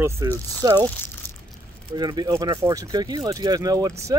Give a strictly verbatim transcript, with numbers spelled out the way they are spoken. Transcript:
Foods. So we're gonna be opening our fortune cookie, let you guys know what it says.